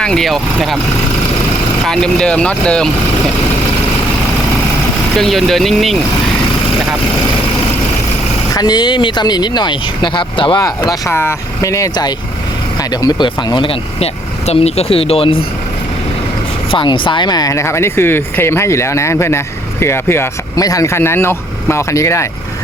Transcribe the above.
างเดียวนะครับ คานเดิมๆน็อตเดิมเนี่ย เครื่องยนต์เดินนิ่งๆนะครับ คันนี้มีตำหนินิดหน่อยนะครับ แต่ว่าราคาไม่แน่ใจ เดี๋ยวผมไปเปิดฝั่งโน้นแล้วกันเนี่ยตำหนิก็คือโดน ฝั่งซ้ายมานะครับ อันนี้คือเคลมให้อยู่แล้วนะเพื่อนนะเผื่อไม่ทันคันนั้นเนาะมาเอาคันนี้ก็ได้